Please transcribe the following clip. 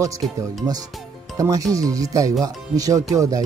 をつけております。玉肘自体は未生兄弟。